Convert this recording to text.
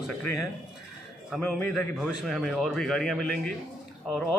सक्रिय हैं। हमें उम्मीद है कि भविष्य में हमें और भी गाड़ियां मिलेंगी और।